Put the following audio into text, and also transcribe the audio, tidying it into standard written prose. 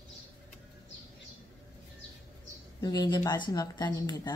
이게 이제 마지막 단입니다.